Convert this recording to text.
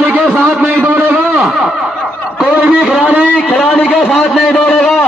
के साथ नहीं दौड़ेगा, कोई भी खिलाड़ी खिलाड़ी के साथ नहीं दौड़ेगा।